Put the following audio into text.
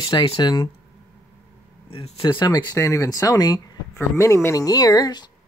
PlayStation, to some extent even Sony, for many, many years.